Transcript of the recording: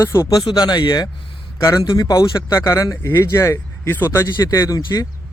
सोपं सुद्धा नाही आहे, कारण तुम्ही पाहू शकता, कारण हे जे आहे ही स्वतःची शेती आहे तुमची.